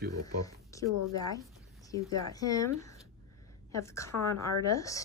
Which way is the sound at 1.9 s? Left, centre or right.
Centre.